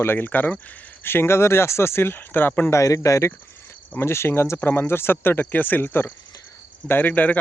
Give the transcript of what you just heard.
लागेल, कारण शेंगा जर जास्त असतील तर आपण डायरेक्ट म्हणजे शेंगांचं प्रमाण जर 70% असेल तर डायरेक्ट.